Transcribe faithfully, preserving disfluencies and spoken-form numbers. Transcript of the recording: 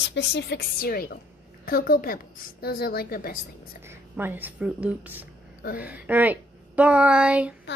Specific cereal. Cocoa Pebbles. Those are like the best things ever. Mine is Froot Loops. Uh, All right, bye.